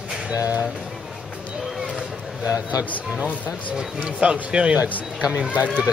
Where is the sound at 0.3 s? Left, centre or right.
Right.